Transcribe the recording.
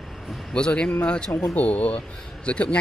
Vừa rồi thì em trong khuôn khổ giới thiệu nhanh.